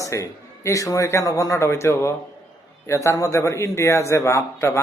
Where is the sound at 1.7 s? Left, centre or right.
Left.